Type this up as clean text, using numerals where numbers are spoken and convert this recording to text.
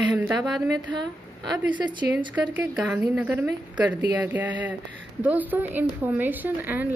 अहमदाबाद में था, अब इसे चेंज करके गांधीनगर में कर दिया गया है। दोस्तों, इंफॉर्मेशन एंड